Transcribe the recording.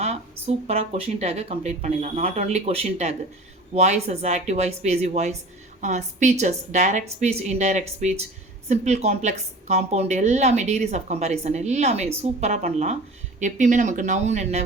சூப்பராக question டேக்கை complete பண்ணிடலாம். Not only question tag, voices, active voice, passive voice, speeches, direct speech, indirect speech, simple, complex, compound எல்லாமே, decrease of comparison எல்லாமே சூப்பராக பண்ணலாம். எப்பயுமே நமக்கு நவுன் என்ன?